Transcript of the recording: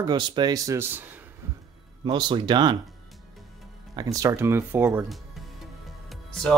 Cargo space is mostly done. I can start to move forward. So